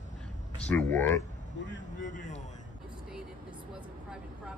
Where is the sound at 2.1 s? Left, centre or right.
Left.